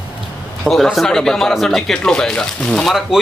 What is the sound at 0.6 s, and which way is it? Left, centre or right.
Speech, centre.